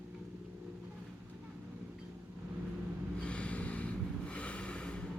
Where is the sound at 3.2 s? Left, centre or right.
Centre.